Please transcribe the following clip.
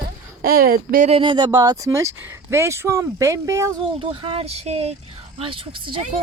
Evet, Beren'e de batmış. Ve şu an bembeyaz oldu her şey. Ay çok sıcak oldu.